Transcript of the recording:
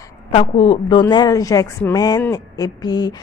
Tankou Donel Jack'sman epi.